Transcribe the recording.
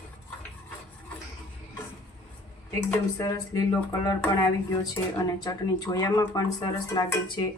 એકદમ સરસ લીલો કલર પણ આવી ગયો છે અને ચટણી જોયામાં પણ સરસ લાગે છે.